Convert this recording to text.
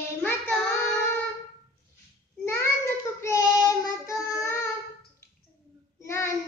ప్రేమతో, నాన్నకు ప్రేమతో. నాన్న.